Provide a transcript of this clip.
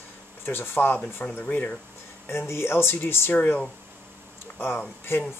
if there's a fob in front of the reader. And then the LCD serial pin.